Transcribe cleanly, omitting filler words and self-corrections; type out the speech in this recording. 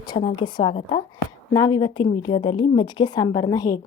ಚಾನಲ್ಗೆ ಸ್ವಾಗತ. ನಾವಿವತ್ತಿನ ವಿಡಿಯೋದಲ್ಲಿ ಮಜ್ಜಿಗೆ ಸಾಂಬಾರನ್ನ ಹೇಗೆ